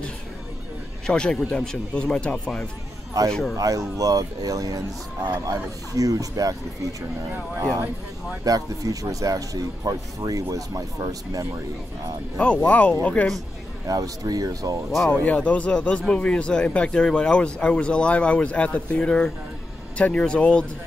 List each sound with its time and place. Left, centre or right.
1.0 s a man's voice: centre
3.5 s speech: right
7.2 s speech: right
8.6 s speech: right
12.4 s a man's voice: centre
13.8 s speech: right
15.0 s a man's voice: centre